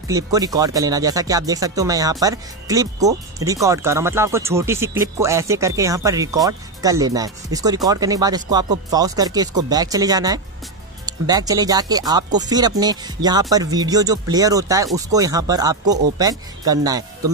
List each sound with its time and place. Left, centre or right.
0.1 s speech: centre